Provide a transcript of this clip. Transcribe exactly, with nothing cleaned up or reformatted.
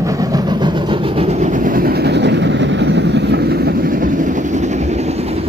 (no speech)